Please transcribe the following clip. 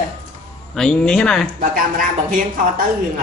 ហើយនេះណា បើកាមេរ៉ាបង្ហៀងថតទៅវា។